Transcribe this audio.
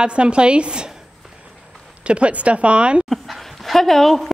Have some place to put stuff on. Hello.